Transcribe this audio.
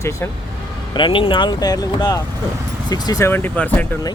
Station running. నాలుగు టైర్లు కూడా 60-70% ఉన్నాయి.